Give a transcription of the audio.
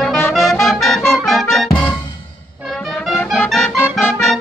(no speech)